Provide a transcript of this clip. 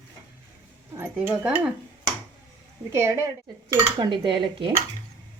ಆಯಿತು, ಇವಾಗ ಇದಕ್ಕೆ ಎರಡೆರಡು ಚಚ್ಚಿ ಇಟ್ಕೊಂಡಿದ್ದೆ ಏಲಕ್ಕಿ.